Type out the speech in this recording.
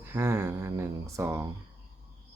5 นะ1 2